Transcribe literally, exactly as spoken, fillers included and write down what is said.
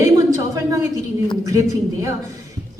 먼저 설명해 드리는 그래프인데요.